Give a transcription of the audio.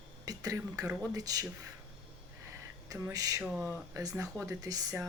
Підтримки родичів, тому що знаходитися